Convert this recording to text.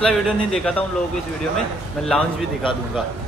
Video नहीं देखा था उन लोगों को इस वीडियो में मैं लाउंज भी दिखा दूंगा।